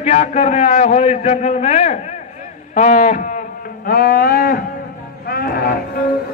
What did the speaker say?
क्या करने आए हो इस जंगल में? आ, आ, आ।